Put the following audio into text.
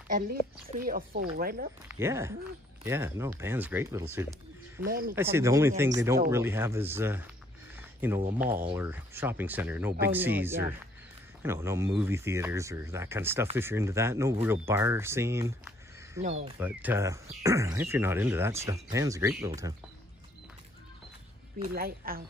At least three or four, right, love? Yeah. Yeah, no, Pan's a great little city. Many I say the only thing they don't really have is, you know, a mall or shopping center, no Big C's or, you know, no movie theaters or that kind of stuff if you're into that. No real bar scene. No. But if you're not into that stuff, Pan's a great little town. We like out.